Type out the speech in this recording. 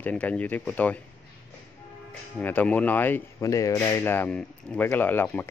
Trên kênh YouTube của tôi. Nhưng mà tôi muốn nói vấn đề ở đây là với cái loại lọc mà.